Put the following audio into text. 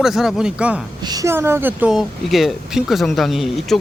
오래 살아보니까 희한하게 또 이게 핑크 성당이 이쪽.